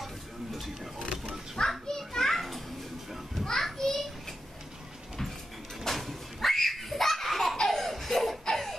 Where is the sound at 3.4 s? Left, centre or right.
Centre.